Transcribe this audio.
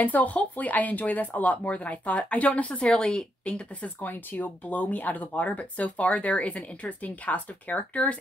And so hopefully I enjoy this a lot more than I thought. I don't necessarily think that this is going to blow me out of the water, but so far there is an interesting cast of characters.